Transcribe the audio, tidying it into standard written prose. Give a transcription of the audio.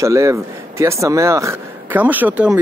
שלו, תהיה שמח, כמה שיותר.